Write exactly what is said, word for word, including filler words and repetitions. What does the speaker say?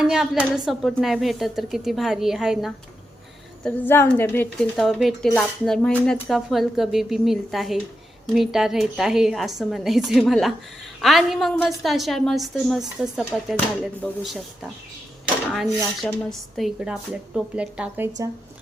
आणि आपल्याला सपोर्ट नाही भेटत तर किती भारी आहे ना. तर जाऊन द्या, भेटतील तेव्हा भेटतील. आपलं मेहनत का फल कभी भी मिलता है, मीठा रहता है, असं म्हणायचं आहे मला. आणि मग मस्त अशा मस्त मस्त चपात्या झाल्यात, बघू शकता. आणि अशा मस्त इकडं आपल्या टोपल्यात टाकायच्या.